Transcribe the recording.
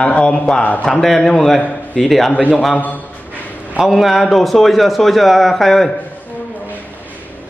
Đang om quả trám đen nhé mọi người, tí để ăn với nhộng ong. Ong đồ sôi chưa, sôi chưa Khai ơi?